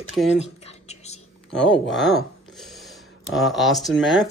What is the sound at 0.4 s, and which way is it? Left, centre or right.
Whispering, left.